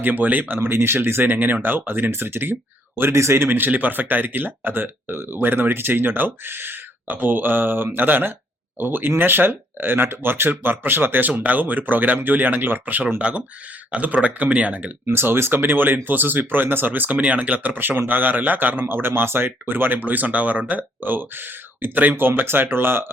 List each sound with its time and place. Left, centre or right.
0.0 s a man's voice: right
3.5 s speech: right
15.0 s speech: right